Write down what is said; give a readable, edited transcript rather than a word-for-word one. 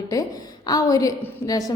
ആ ഒരു രസം.